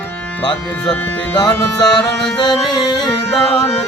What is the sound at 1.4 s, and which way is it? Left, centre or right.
Music, left.